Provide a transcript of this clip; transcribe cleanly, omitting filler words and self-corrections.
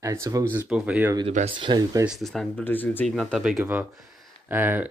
I suppose this buffer here would be the best place to stand, but as you can see, not that big of a